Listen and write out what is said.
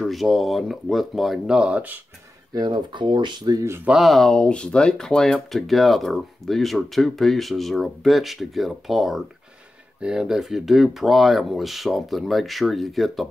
On with my nuts. And of course these valves, they clamp together. These are two pieces. They're a bitch to get apart. And if you do pry them with something, make sure you get the